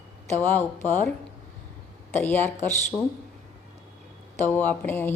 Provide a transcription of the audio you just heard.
તવા ઉપર તૈયાર કરશું. તવો આપણે અહીં.